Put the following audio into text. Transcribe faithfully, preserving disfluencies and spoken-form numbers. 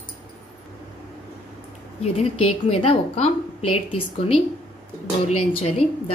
ఈ విధంగా కేక్ మీద ఒక ప్లేట్ తీసుకొని బోర్లించాలి.